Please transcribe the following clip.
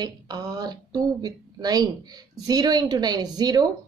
R2 with 9. 0 into 9 is 0.